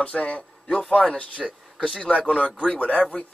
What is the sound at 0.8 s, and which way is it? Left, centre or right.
A man's voice, centre.